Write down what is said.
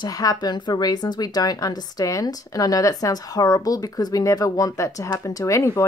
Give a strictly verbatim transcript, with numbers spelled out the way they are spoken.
To happen for reasons we don't understand. And I know that sounds horrible because we never want that to happen to anybody.